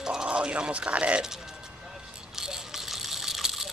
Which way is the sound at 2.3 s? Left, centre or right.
Centre.